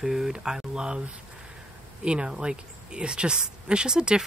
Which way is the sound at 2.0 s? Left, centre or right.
Right.